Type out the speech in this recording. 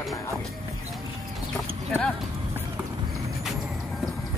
करना है आगे, ठीक है ना।